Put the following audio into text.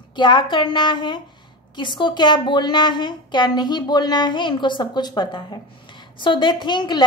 क्या करना है, किसको क्या बोलना है, क्या नहीं बोलना है, इनको सब कुछ पता है। So they think.